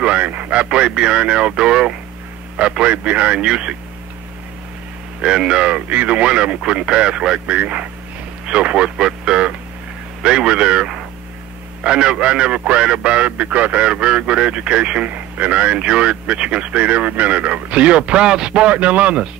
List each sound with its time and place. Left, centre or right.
0.0 s a man's voice: right
5.2 s a man's voice: centre